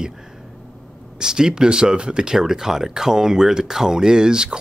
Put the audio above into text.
Steepness of the keratoconic cone, where the cone is,